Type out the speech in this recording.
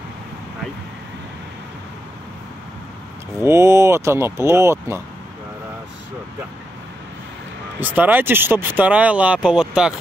Вот оно, плотно. Хорошо, да. И старайтесь, чтобы вторая лапа вот так.